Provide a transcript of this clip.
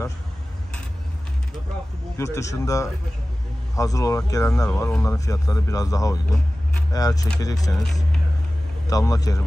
Yurt dışında hazır olarak gelenler var. Onların fiyatları biraz daha uygun. Eğer çekecekseniz Damla.